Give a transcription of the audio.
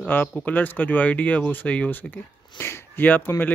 आपको कलर्स का जो आइडिया है वो सही हो सके। ये आपको मिलेगा।